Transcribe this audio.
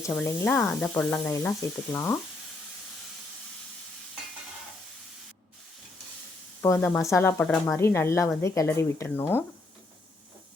வச்சோம் இல்லைங்களா, அந்த புடலங்காயெல்லாம் சேர்த்துக்கலாம். இப்போ அந்த மசாலா படுற மாதிரி நல்லா வந்து கிளறி விட்டுறணும்.